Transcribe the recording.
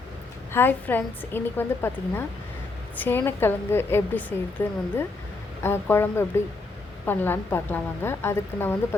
Hi friends, இன்றைக்கி வந்து பார்த்திங்கன்னா சேனக்கிழங்கு எப்படி செய்கிறதுன்னு வந்து குழம்பு எப்படி பண்ணலான்னு பார்க்கலாம் வாங்க. அதுக்கு நான் வந்து.